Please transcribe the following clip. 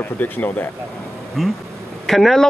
Prediction on that? Canelo.